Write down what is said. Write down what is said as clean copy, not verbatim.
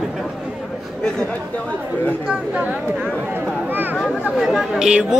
Ibu.